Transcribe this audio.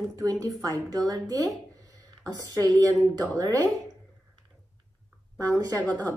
$25 দিয়ে অস্ট্রেলিয়ান ডলারে বাংলাদেশে কত হবে?